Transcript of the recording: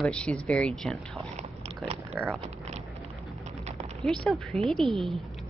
But she's very gentle. Good girl. You're so pretty.